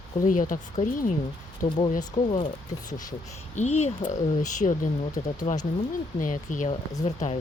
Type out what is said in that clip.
Коли я отак вкорінюю, то обов'язково підсушу. І ще один от этот важний момент, на який я звертаю.